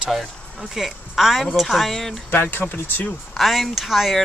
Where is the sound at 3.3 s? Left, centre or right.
Centre.